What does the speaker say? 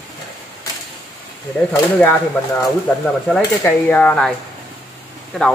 Thì để thử nó ra thì mình quyết định là mình sẽ lấy cái cây này, cái đầu.